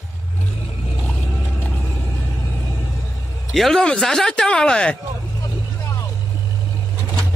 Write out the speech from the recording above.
Jeldo, zařaď tam ale!